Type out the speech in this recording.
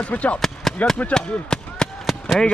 Switch up. You gotta switch up. There you go.